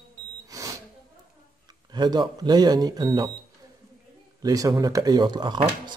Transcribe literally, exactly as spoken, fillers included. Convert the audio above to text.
هذا لا يعني أن ليس هناك أي عطل آخر.